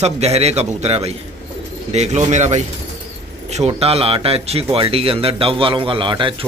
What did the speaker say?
सब गहरे कबूतर है भाई, देख लो मेरा भाई, छोटा लाट है, अच्छी क्वालिटी के अंदर डव वालों का लाट है।